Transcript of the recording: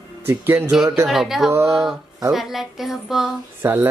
Chicken ଝୋଳଟେ ହବ, ଆଉ salad ହବ। ସାଲାଡ।